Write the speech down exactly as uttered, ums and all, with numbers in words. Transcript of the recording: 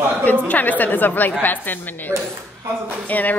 Been trying to set this up for like the past ten minutes. And everybody.